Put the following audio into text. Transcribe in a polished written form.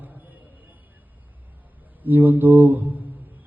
ಈ ಒಂದು.